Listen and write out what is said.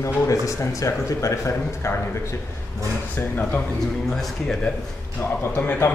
Rezistenci jako ty periferní tkáně, takže on si na tom inzulínu hezky jede. No a potom je tam